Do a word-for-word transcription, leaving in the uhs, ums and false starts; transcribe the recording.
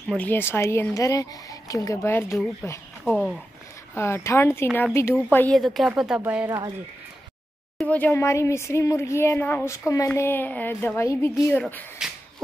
मुर्गियाँ सारी अंदर हैं क्योंकि बाहर धूप है। ओ ठंड थी ना, अभी धूप आई है तो क्या पता बाहर आ जाए। वो जो हमारी मिस्री मुर्गी है ना, उसको मैंने दवाई भी दी और।